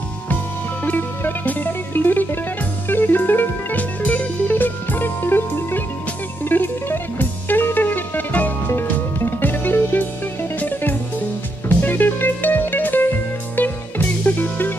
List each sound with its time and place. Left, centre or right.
0.8 s music: left